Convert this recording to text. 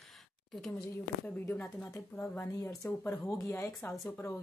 क्योंकि मुझे यूट्यूब पे वीडियो बनाते बनाते पूरा 1 ईयर से ऊपर हो गया है, 1 साल से ऊपर हो।